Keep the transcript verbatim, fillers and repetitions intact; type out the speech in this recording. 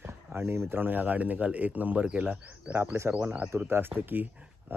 आणि मित्रांनो, या गाडीने काल एक नंबर केला. तर आपल्या सर्वांना आतुरता असते की.